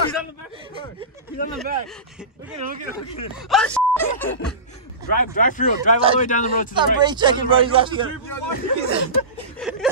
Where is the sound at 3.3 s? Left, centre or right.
Centre.